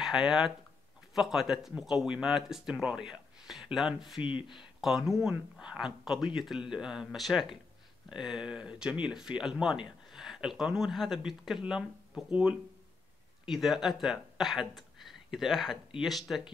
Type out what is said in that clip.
الحياة فقدت مقومات استمرارها. الآن في قانون عن قضية المشاكل جميلة في ألمانيا، القانون هذا بيتكلم بيقول إذا أتى أحد يشتكي.